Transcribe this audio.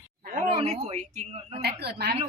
โอ้ นี่สวยจริงๆ แต่เกิดมาไม่